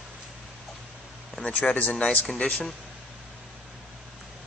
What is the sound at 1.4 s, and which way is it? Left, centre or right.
Speech, left.